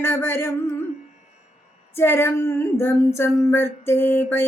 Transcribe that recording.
പരം ചരം ദം സംവർത്തേ.